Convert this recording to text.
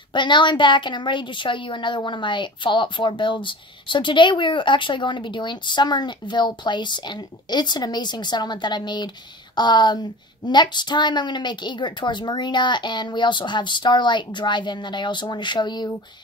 But now I'm back and I'm ready to show you another one of my Fallout 4 builds. So today we're actually going to be doing Somerville Place, and it's an amazing settlement that I made. Next time I'm going to make Egret Tours Marina, and we also have Starlight Drive-In that I also want to show you.